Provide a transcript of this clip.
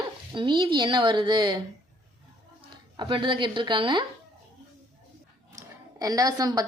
மீதி என்ன வருது அப்படின்றத கேட்டிருக்காங்க. ரெண்டாவது சம்.